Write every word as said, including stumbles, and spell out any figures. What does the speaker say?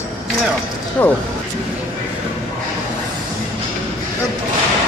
Joo. Joo.